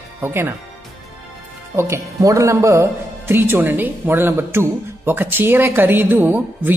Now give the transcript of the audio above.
ఓకేనా? Okay, model number 3 చూడండి. Model number 2, ఒక చీర ఖరీదు